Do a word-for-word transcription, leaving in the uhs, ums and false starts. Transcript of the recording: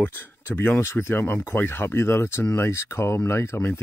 But to be honest with you, I'm, I'm quite happy that it's a nice calm night. I mean,